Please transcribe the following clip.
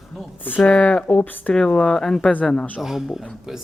Ну, Це обстріл НПЗ нашого був. НПЗ.